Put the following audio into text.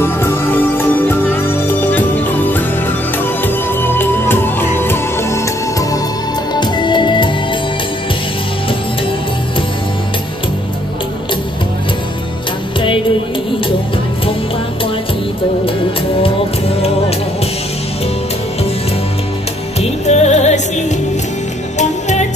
在泪中，风把花季都错过。一个心忘了。